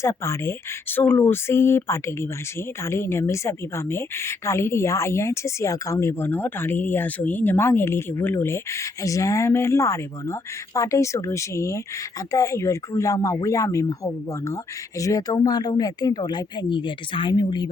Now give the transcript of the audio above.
ဆက်ပါတယ်ဆိုလိုဆေးရေးပါတိတ်လေးပါရှင်။ဒါလေးနဲ့မိတ်ဆက်ပေးပါမယ်။ဒါလေးတွေကအရမ်းချစ်စရာကောင်းနေပေါ့နော်။ဒါလေးတွေကဆိုရင်ညီမငယ်လေးတွေဝတ်လို့လေအရမ်းပဲလှတယ်ပေါ့နော်။ပါတိတ်ဆိုလို့ရှိရင်အသက်အရွယ်တစ်ခုရောက်မှဝတ်ရမယ်မဟုတ်ဘူးပေါ့နော်။အရွယ်သုံးပါးလုံးနဲ့တင့်တော်လိုက်ဖက်ညီတဲ့ဒီဇိုင်းမျိုးလေး။